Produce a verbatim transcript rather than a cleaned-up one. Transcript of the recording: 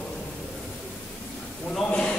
Un om.